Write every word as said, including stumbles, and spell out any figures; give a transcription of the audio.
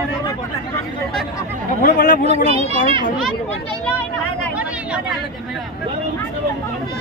Photo पडला, photo पडला.